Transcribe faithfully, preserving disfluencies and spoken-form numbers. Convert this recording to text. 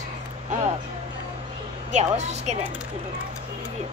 Uh, yeah, let's just get into the review.